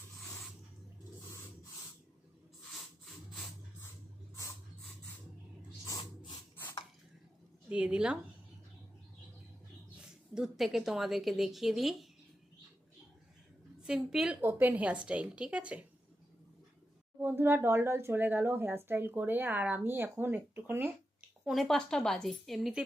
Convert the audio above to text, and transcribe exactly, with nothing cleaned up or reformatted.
দিয়ে দিলাম। দূর থেকে তোমাদেরকে দেখিয়ে দিই, simple open hairstyle, ঠিক আছে বন্ধুরা। ডল ডল চলে গেল হেয়ারস্টাইল করে, আর আমি এখন একটুখানি পৌনে পাঁচটা বাজে, এমনিতেই।